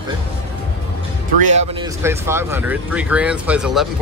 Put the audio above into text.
3 Avenues pays 500. 3 Grands plays 11.